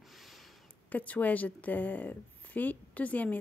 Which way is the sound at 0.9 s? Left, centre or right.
Left.